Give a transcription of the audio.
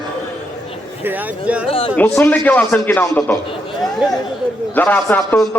মুসল্লি কেউ আছেন কিনা অন্তত? যারা আছে হাত।